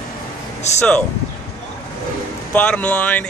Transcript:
So, bottom line